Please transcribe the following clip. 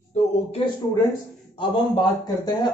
तो okay students, अब हम बात करते हैं।